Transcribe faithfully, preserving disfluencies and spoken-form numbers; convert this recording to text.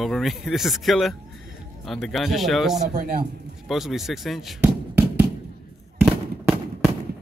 Over me. This is Killa on the Ganja Shells. Killa Going up right now. Supposed to be six inch.